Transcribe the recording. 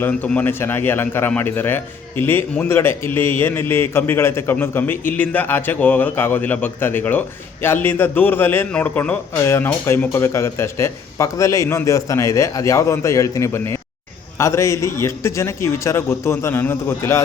ತುಂಬಾ ಚೆನ್ನಾಗಿ ಅಲಂಕಾರ ಮಾಡಿದ್ದಾರೆ. ಇಲ್ಲಿ ಮುಂದ್ಗಡೆ ಇಲ್ಲಿ ಏನಿಲ್ಲಿ ಕಂಬಿಗಳೈತೆ, ಕಬ್ಬಿಣದ ಕಂಬಿ, ಇಲ್ಲಿಂದ ಆಚೆಗೆ ಹೋಗೋದಕ್ಕಾಗೋದಿಲ್ಲ ಭಕ್ತಾದಿಗಳು. ಅಲ್ಲಿಂದ ದೂರದಲ್ಲೇ ನೋಡಿಕೊಂಡು ನಾವು ಕೈ ಮುಕ್ಕೋಬೇಕಾಗತ್ತೆ ಅಷ್ಟೇ. ಪಕ್ಕದಲ್ಲೇ ಇನ್ನೊಂದು ದೇವಸ್ಥಾನ ಇದೆ, ಅದು ಯಾವುದು ಅಂತ ಹೇಳ್ತೀನಿ ಬನ್ನಿ. ಆದರೆ ಇಲ್ಲಿ ಎಷ್ಟು ಜನಕ್ಕೆ ಈ ವಿಚಾರ ಗೊತ್ತು ಅಂತ ನನಗಂತೂ ಗೊತ್ತಿಲ್ಲ.